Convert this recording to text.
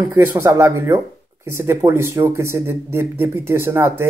Ki responsab lavil yo, ki se te polis yo, ki se te depite, senatè.